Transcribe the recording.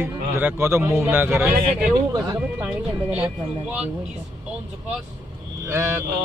જરા કહો તો મૂવ ના કરે. એવું કરશે ખબર, પાણી છે ને બધા હાથમાં નાખશે એવું હોય ને. On the bus.